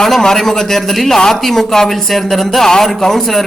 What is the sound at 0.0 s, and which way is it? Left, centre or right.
Speech, centre.